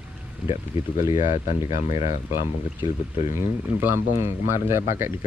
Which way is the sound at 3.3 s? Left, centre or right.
Right.